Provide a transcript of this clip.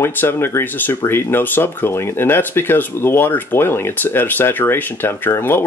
0.7 degrees of superheat, no subcooling. And that's because the water's boiling. It's at a saturation temperature. And what